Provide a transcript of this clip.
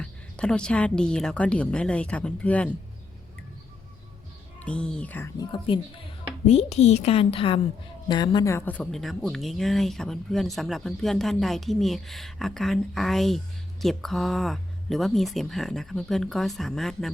ถ้ารสชาติดีเราก็ดื่มได้เลยค่ะเพื่อนๆ นี่ค่ะ นี่ก็เป็น วิธีการทำน้ำมะนาวผสมในน้ำอุ่นง่ายๆ ค่ะเพื่อนๆสำหรับเพื่อนๆท่านใดที่มีอาการไอเจ็บคอ หรือว่ามีเสมหะนะคะเพื่อนๆก็สามารถนำ